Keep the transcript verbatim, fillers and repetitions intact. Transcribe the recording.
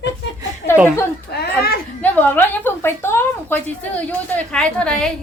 เจ้าอย่าเพิ่ง ได้บอกแล้วอย่าเพิ่งไปต้มคอยสิซื้ออยู่เจ้าขายเท่าไหร่